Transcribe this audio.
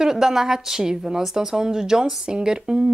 Da narrativa. Nós estamos falando de John Singer, um